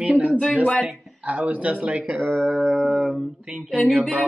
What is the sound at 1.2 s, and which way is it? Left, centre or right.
Speech, right.